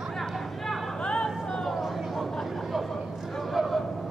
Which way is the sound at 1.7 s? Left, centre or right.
Centre.